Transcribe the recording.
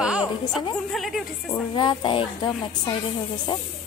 দেখিছেনে? পূৰা তাই একদম এক্সাইটেড হৈ গৈছে।